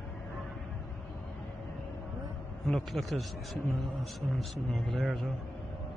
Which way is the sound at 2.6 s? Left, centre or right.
Centre.